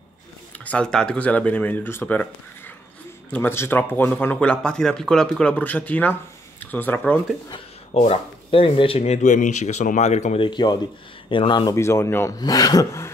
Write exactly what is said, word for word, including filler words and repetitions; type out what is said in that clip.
Saltati così alla bene meglio, giusto per non metterci troppo quando fanno quella patina piccola piccola bruciatina. Sono strapronti. Ora, per invece i miei due amici che sono magri come dei chiodi e non hanno bisogno.